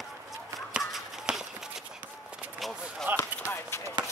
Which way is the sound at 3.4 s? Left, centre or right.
Left.